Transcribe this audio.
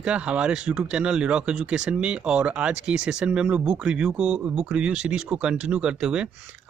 का हमारे YouTube channel लिरॉक education में। और आज के इस सेशन में हम लोग book review series को कंटिन्यू करते हुए।